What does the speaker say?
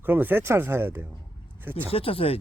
그러면 새 차를 사야 돼요. 새 차. 새 차 사야지.